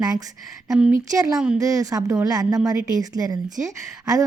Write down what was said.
Snacks. நம்ம மிச்சர்லாம் வந்து சாப்பிடுவோம்ல, அந்த மாதிரி டேஸ்ட்டில் இருந்துச்சு. அது.